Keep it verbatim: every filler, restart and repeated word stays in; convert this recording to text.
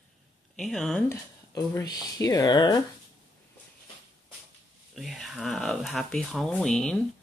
And over here, we have Happy Halloween.